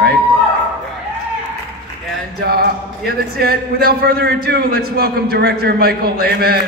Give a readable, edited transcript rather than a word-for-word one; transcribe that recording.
Right? And yeah, that's it. Without further ado, let's welcome director Michael Lehmann.